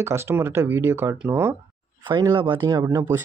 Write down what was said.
கஸ்டமர்கிட்ட வீடியோ காட்டணும். ஃபைனலாக பார்த்தீங்க அப்படின்னா.